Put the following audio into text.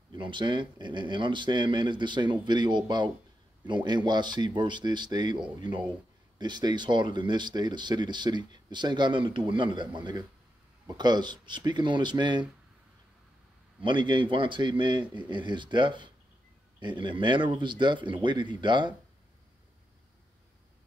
You know what I'm saying? And understand, man, this ain't no video about, you know, NYC versus this state or, you know, this state's harder than this state, or city to city. This ain't got nothing to do with none of that, my nigga. Because speaking on this man, Money Gang Vontae, man, and his death, and the manner of his death, and the way that he died,